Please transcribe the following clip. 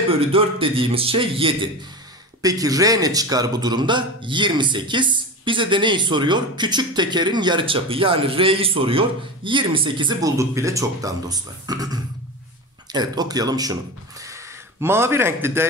Bölü 4 dediğimiz şey 7. Peki R ne çıkar bu durumda? 28. Bize de neyi soruyor? Küçük tekerin yarıçapı, yani R'yi soruyor. 28'i bulduk bile çoktan dostlar. Evet, okuyalım şunu. Mavi renkli